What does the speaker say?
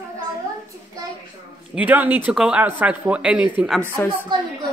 You don't need to go outside for anything. I'm so.